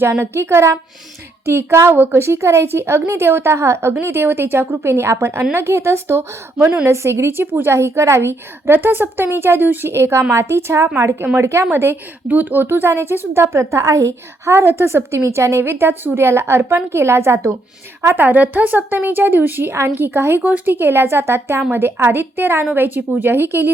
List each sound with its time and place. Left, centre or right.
0.2 s a woman's voice: right
7.8 s a woman's voice: right
11.6 s a woman's voice: right
14.6 s a woman's voice: right
18.2 s a woman's voice: right